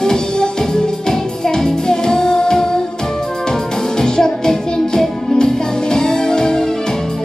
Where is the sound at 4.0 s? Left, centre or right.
Left.